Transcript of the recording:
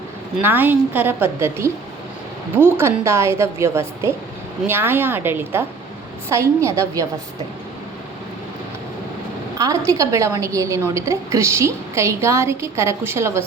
ನಾಯಂಕರ ಪದ್ಧತಿ, ಭೂ ಕಂದಾಯದ ವ್ಯವಸ್ಥೆ, ನ್ಯಾಯಾಡಳಿತ, ಸೈನ್ಯದ ವ್ಯವಸ್ಥೆ. ಆರ್ಥಿಕ ಬೆಳವಣಿಗೆಯಲ್ಲಿ ನೋಡಿದರೆ ಕೃಷಿ, ಕೈಗಾರಿಕೆ, ಕರಕುಶಲ.